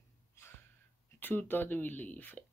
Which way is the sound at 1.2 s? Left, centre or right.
Left.